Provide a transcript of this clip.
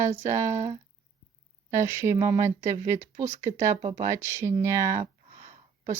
За наші моменти відпустки та побачення.